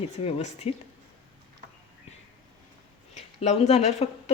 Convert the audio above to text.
व्यवस्थित लावून झाल्यावर फक्त.